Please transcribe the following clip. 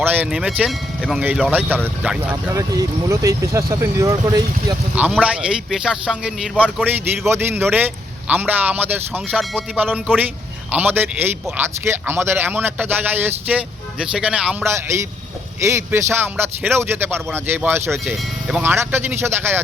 লড়াইয়ে নেমেছেন এবং এই লড়াই তারা জারি থাকবে। আপনারা কি মূলত এই পেশার সাথে নির্ভর করেই কি আপনাদের? আমরা এই পেশার সঙ্গে নির্ভর করেই দীর্ঘদিন ধরে আমরা আমাদের সংসার প্রতিপালন করি। আমাদের এই আজকে আমাদের এমন একটা জায়গায় এসছে যে সেখানে আমরা এই পেশা আমরা ছেড়েও যেতে পারবো না, যে বয়স হয়েছে। এবং আর একটা জিনিসও দেখা যাচ্ছে।